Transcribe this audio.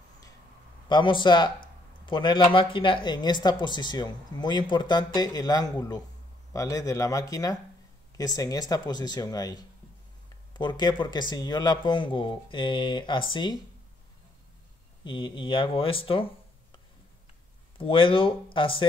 Vamos a poner la máquina en esta posición. Muy importante el ángulo, ¿vale? De la máquina, que es en esta posición ahí. ¿Por qué? Porque si yo la pongo así y hago esto, puedo hacer